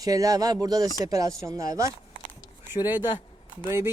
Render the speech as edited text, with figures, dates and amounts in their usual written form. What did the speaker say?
Şeyler var. Burada da separasyonlar var. Şuraya da böyle bir